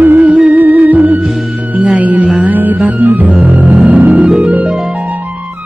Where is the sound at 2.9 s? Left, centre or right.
Right.